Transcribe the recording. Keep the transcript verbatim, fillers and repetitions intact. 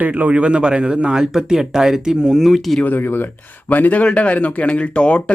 ആയിട്ടുള്ള ഒഴിവെന്ന് പറയുന്നത് നാൽപ്പത്തി എട്ടായിരത്തി മുന്നൂറ്റി ഇരുപത് ഒഴിവുകൾ. വനിതകളുടെ കാര്യം നോക്കുകയാണെങ്കിൽ ടോട്ടൽ.